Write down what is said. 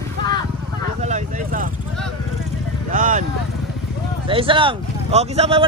Isa lang, isa-isa. Yan. Isa-isa lang. O, kisa pa.